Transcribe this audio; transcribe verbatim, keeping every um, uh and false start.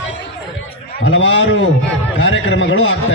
ಹಲವಾರು ಕಾರ್ಯಕ್ರಮಗಳು ಆಗ್ತಾ.